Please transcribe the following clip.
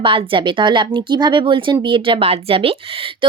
বাদ যাবে, তাহলে আপনি কিভাবে বলছেন বিএডরা বাদ যাবে? তো